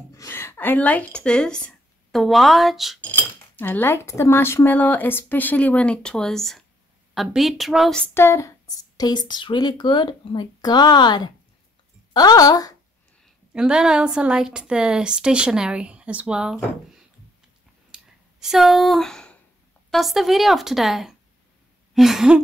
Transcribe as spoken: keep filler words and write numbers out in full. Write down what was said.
I liked this, the watch. I liked the marshmallow, especially when it was a bit roasted. It tastes really good. Oh my god. Oh! And then I also liked the stationery as well. So that's the video of today.